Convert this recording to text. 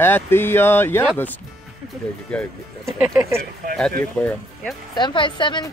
At the, yeah, there you go. That's fantastic. At the aquarium. Yep. 757.